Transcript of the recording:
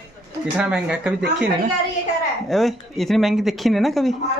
इतना महंगा है, कभी देखी नहीं ना। इतनी महंगी देखी नहीं ना कभी।